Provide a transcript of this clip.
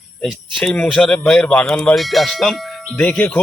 সেই মোশারেফ ভাইয়ের বাগান বাড়িতে আসলাম, দেখে খুব।